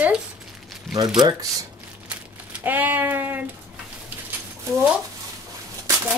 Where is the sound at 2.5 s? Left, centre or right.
Right.